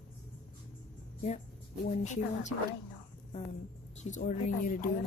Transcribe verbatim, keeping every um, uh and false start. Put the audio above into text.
Yep, when she wants you to, um, she's ordering you to do.